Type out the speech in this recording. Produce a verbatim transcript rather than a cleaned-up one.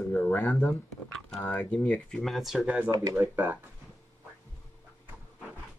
Of your random. Uh, give me a few minutes here, guys. I'll be right back.